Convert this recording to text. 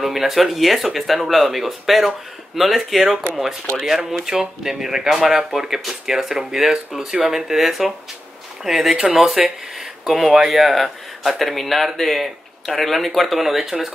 Iluminación y eso que está nublado, amigos. Pero no les quiero como espolear mucho de mi recámara porque pues quiero hacer un video exclusivamente de eso. De hecho no sé cómo vaya a terminar de arreglar mi cuarto. Bueno, de hecho no es